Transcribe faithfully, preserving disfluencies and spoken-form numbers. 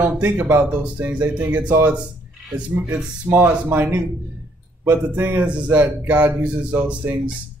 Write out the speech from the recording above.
Don't think about those things. They think it's all it's it's it's small, it's minute. But the thing is, is that God uses those things.